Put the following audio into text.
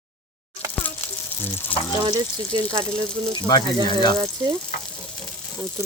তো আমাদের চিকেন কাটলেটগুলো সব ভাজা হয়ে গেছে।